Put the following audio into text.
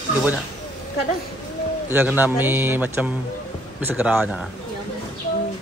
Dia banyak. Kadang. Dia kena mi macam mi segera nya.